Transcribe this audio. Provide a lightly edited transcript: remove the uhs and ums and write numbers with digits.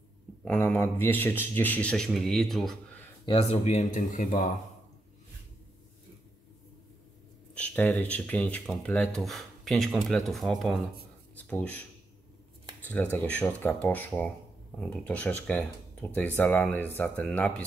Ona ma 236 ml. Ja zrobiłem tym chyba 4 czy 5 kompletów. 5 kompletów opon. Spójrz, tyle tego środka poszło. On był troszeczkę tutaj zalany za ten napis.